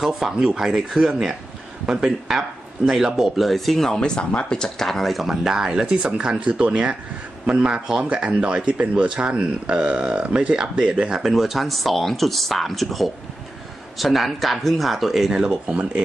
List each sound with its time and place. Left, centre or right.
0.4 s speech: centre
4.0 s speech: centre
11.1 s speech: centre; by 16.0 s right